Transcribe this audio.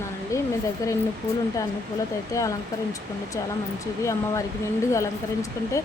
మీ దగ్గర ఎన్ని పూలు ఉంటే అన్ని పూలతో అయితే అలంకరించుకోండి, చాలా మంచిది. అమ్మవారికి నిండుగా అలంకరించుకుంటే.